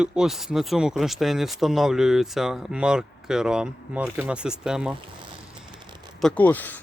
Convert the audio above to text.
Ось на цьому кронштейні встановлюється маркера, маркерна система. Також.